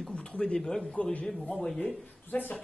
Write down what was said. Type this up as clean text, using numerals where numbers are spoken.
Du coup, vous trouvez des bugs, vous corrigez, vous renvoyez. Tout ça circule.